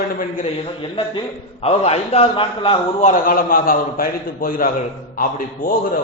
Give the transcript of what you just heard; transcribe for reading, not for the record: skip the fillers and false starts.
வேண்டும் என்கிற எண்ணத்தில் அவர்கள் 5வது நாட்களாக ஒரு வார காலமாக அவர்கள் பயணித்து போகிறார்கள். அப்படி போகிற